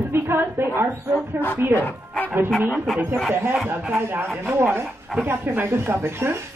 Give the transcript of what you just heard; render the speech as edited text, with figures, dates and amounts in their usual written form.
Because they are filter feeders, which means that they tip their heads upside down in the water to capture microscopic shrimp.